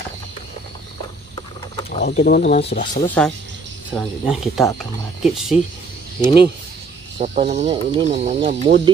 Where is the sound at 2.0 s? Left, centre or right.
Centre.